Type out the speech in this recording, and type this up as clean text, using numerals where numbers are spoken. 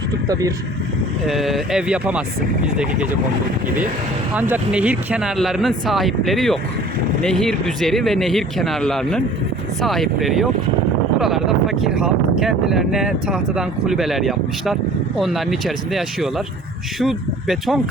Tutup da bir ev yapamazsın bizdeki gecekondu gibi. Ancak nehir kenarlarının sahipleri yok. Nehir üzeri ve nehir kenarlarının sahipleri yok. Buralarda fakir halk kendilerine tahtadan kulübeler yapmışlar. Onların içerisinde yaşıyorlar. Şu beton